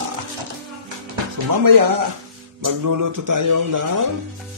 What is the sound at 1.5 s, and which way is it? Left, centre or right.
Speech, right.